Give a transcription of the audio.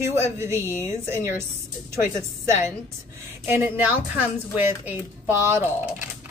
Two of these in your choice of scent, and it now comes with a bottle.